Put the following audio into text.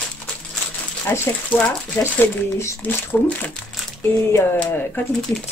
À chaque fois, j'achetais des Schtroumpfs et quand il était petit,